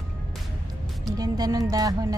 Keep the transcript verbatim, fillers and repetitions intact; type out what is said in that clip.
Ang ganda ng dahon na.